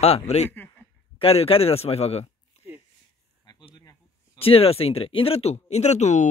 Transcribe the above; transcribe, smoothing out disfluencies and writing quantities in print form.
A, vrei? Care vrea să mai facă? Cine vrea să intre? Intră tu, intră tu.